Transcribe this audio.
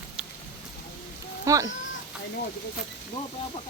ฮ้อน ไอ้โน่จะไปสักโน่ไปเอาผัก